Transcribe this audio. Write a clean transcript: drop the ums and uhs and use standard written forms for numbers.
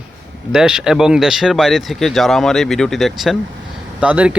দেশ এবং দেশের বাইরে থেকে যারা আমার এই ভিডিওটি দেখছেন তাদেরকে।